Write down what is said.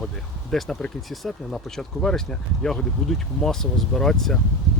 Десь наприкінці серпня, на початку вересня ягоди будуть масово збиратися.